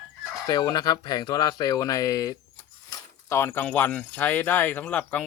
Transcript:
เซลล์นะครับ แผงโซลาร์เซลล์ใน ตอนกลางวันใช้ได้สำหรับกลาง